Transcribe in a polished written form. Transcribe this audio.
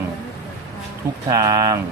ทุกทาง